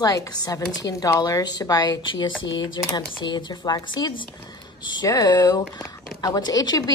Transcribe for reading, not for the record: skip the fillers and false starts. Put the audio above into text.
Like $17 to buy chia seeds or hemp seeds or flax seeds. So I went to H-E-B.